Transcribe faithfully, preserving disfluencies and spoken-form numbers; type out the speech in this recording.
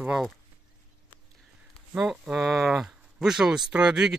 Вал. Ну, э, вышел из строя двигатель.